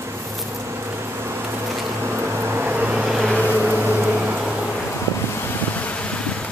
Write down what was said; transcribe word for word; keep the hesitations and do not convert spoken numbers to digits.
(no speech)